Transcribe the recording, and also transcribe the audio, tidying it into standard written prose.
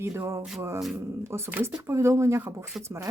Відео в особистих повідомленнях або в соцмережах.